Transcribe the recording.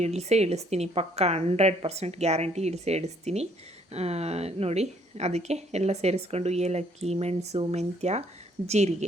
ಇಳಿಸೇ ಇಳಿಸ್ತೀನಿ, ಪಕ್ಕ 100% ಗ್ಯಾರಂಟಿ ಇಳಿಸೇ ಇಳಿಸ್ತೀನಿ. ನೋಡಿ, ಅದಕ್ಕೆ ಎಲ್ಲ ಸೇರಿಸ್ಕೊಂಡು ಏಲಕ್ಕಿ, ಮೆಣಸು, ಮೆಂತ್ಯ, ಜೀರಿಗೆ.